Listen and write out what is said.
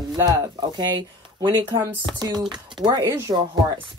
Love, okay? When it comes to where is your heart?